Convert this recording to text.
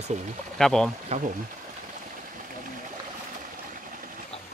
สูง ครับผม ครับผม